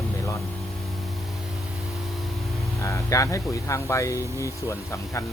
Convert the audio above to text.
เมลอน การให้ปุ๋ยทางใบมีส่วนสำคัญ